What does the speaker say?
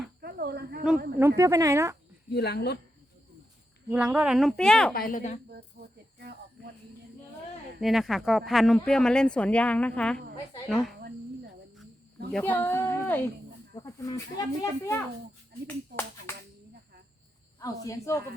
ก็โลละ500 นมเปรี้ยวไปไหนเนาะ อยู่หลังรถ อยู่หลังรถอ่ะนมเปรี้ยว ไปเลยนะ เบอร์โทร79ออกงวดนี้แน่ นี่นะคะ ก็พานมเปรี้ยวมาเล่นสวนยางนะคะเนาะ วันนี้เหรอวันนี้ เดี๋ยว เปรี้ยวเอ้ย เดี๋ยวเขาจะมาเปรี้ยวเปรี้ยวเปรี้ยว อันนี้เป็นโปรของวันนี้นะคะ เอาเสียงโซ่ก็